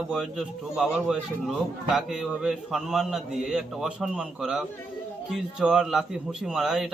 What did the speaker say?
বয়োজ্যেষ্ঠ বাবার বয়সের লোক, তাকে এভাবে সম্মান না দিয়ে একটা অসম্মান করা, কিল চর লাথি হুঁশি মারা, এটা।